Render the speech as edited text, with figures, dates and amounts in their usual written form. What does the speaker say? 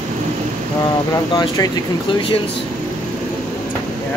But I've gone straight to conclusions. Yeah,